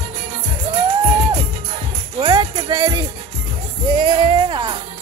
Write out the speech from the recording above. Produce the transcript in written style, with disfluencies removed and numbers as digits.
Woo! Work it, baby. Yeah.